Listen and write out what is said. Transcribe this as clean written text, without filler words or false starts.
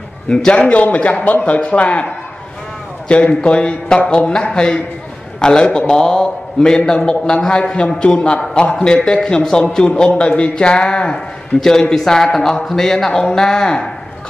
អញ្ចឹងញោមម្ចាស់បុណ្យត្រូវឆ្លាត ជើញអង្គុយតុអ៊ំណា។ ហើយឥឡូវបបរមាននៅមុខហ្នឹងហើយ ខ្ញុំជូនអត់អស់គ្នាទេ ខ្ញុំសូមជូនអ៊ំដោយវាចា អញ្ជើញពិសាទាំងអស់គ្នាណាអ៊ំណា។